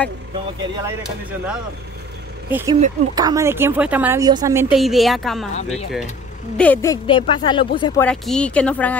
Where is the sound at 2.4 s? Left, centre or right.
Centre.